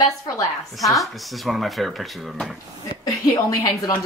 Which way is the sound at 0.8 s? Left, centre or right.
Centre.